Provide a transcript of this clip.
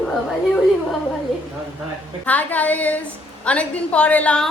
বাবালে ওলে বাবালে। Hi guys, অনেকদিন পর এলাম।